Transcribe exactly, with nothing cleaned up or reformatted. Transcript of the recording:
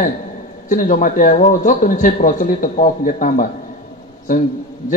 Chini Jamatia o joto ni sei প্রচলিত kok hingke tamba chwng.